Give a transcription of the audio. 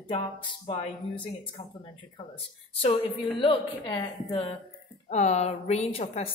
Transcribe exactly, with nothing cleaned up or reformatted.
Darks by using its complementary colors. So if you look at the uh, range of pastels,